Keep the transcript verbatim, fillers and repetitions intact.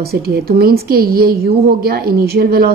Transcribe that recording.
है। तो मीन्स के ये u हो गया इनिशियल।